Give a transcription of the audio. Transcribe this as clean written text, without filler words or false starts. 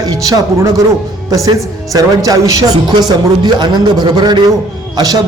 इच्छा पूर्ण करो, तसेच सर्वांच्या आयुष्यात सुख, समृद्धी, आनंद भरभराट येवो अशा.